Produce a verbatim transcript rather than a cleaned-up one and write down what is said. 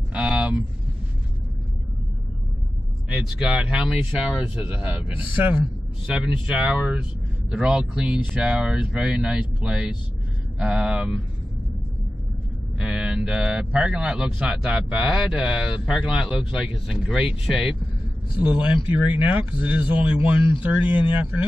Um, it's got, how many showers does it have in it? Seven. Seven showers. They're all clean showers. Very nice place. Um, and uh, parking lot looks not that bad. Uh, the parking lot looks like it's in great shape. It's a little empty right now because it is only one thirty in the afternoon.